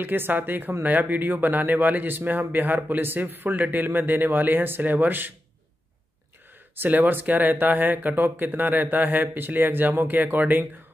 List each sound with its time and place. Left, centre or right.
0.0 s speech: right
6.7 s speech: right